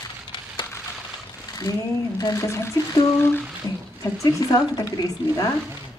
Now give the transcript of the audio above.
네, 감사합니다. 좌측도, 네, 좌측 시선 부탁드리겠습니다.